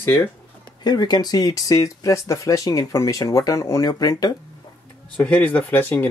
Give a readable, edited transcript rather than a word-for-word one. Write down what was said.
Here we can see it says press the flashing information button on your printer. So here is the flashing